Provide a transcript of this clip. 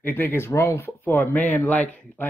They think it's wrong for a man like